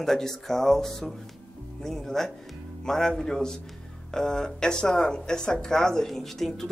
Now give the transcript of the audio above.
Andar descalço. Lindo, né? Maravilhoso. Essa casa, gente, tem tudo.